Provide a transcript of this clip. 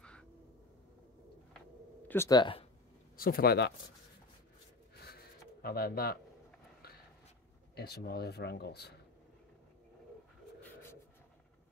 Just there. Something like that. And then that is from all the other angles.